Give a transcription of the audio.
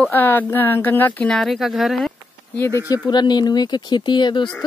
गंगा किनारे का घर है। ये देखिए पूरा नेनुए के खेती है दोस्तों।